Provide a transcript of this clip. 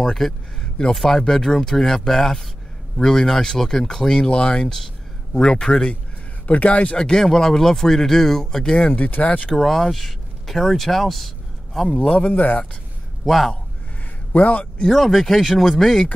Market. You know, 5 bedroom, 3.5 bath, really nice looking, clean lines, real pretty. But guys, again, what I would love for you to do, again, detached garage, carriage house, I'm loving that. Wow. Well, you're on vacation with me.